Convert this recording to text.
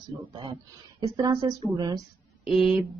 होता है। इस तरह से स्टूडेंट्स ए।